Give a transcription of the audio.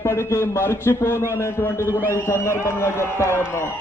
ఎప్పటికీ మర్చిపోను అనేటువంటిది కూడా ఈ సందర్భంగా చెప్తా ఉన్నా.